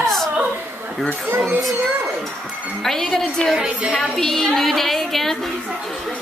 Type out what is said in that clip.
Here it comes. Are you going to do Happy New Day again?